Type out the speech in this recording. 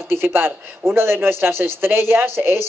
Participar. Una de nuestras estrellas es